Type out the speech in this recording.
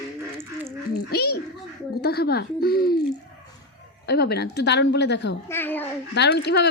এই গুতা খাবা। ওইভাবে না, একটু দারুণ বলে দেখাও। দারুণ কিভাবে?